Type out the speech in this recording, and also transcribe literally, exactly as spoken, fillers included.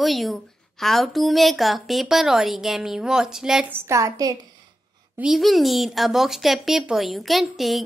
You how to make a paper origami watch. Let's start it. We will need a box type paper. You can take